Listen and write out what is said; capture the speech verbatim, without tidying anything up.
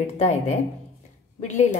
ಬಿಡ್ತಾ ಇದೆ, ಬಿಡಲಿಲ್ಲ.